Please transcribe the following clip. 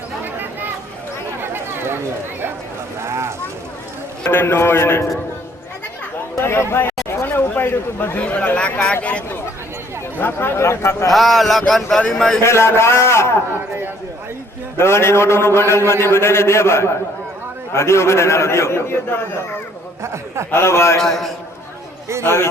બધાને હોય એને. કોને ઉપાડ્યું તું બધું? હા, લાખાન તારીમાં. એ લાખા, 10ની નોટોનું બંડલ માંથી બધાને દે ભાઈ. હા, દ્યો બધાને. હાલો, દ્યો. હાલો ભાઈ. આવી.